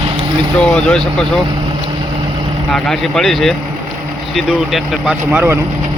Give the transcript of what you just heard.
મિત્રો, જોઈ શકો છો, આ ઘાસી પડી છે, સીધું ટ્રેક્ટર પાછું મારવાનું.